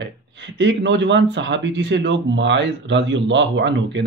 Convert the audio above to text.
एक नौजवान सहाबी जिसे लोग माइज़ रज़ी अल्लाह अन्हु के।